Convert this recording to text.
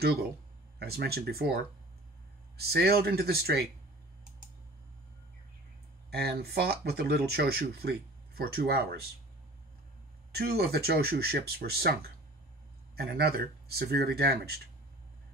Dougall, as mentioned before, sailed into the strait and fought with the little Choshu fleet for 2 hours. Two of the Choshu ships were sunk and another severely damaged.